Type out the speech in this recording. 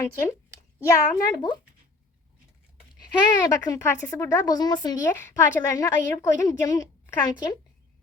Kankim. Ya nerede bu? He, bakın parçası burada, bozulmasın diye parçalarını ayırıp koydum canım kankim.